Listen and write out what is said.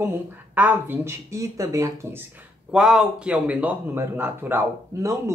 Comum a 20 e também a 15. Qual que é o menor número natural não